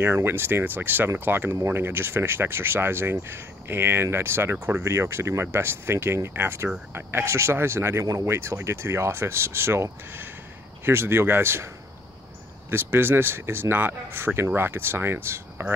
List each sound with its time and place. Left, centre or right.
0.0 s speech: right
12.7 s speech: right